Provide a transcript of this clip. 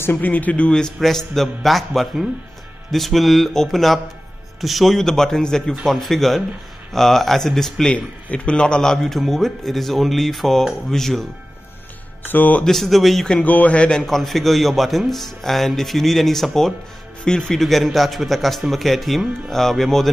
Simply need to do is press the back button. This will open up to show you the buttons that you've configured as a display. It will not allow you to move it. It is only for visual. So this is the way you can go ahead and configure your buttons. And if you need any support, feel free to get in touch with our customer care team. We are more than